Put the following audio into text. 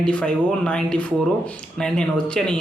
95, 94, 99 వచ్చని.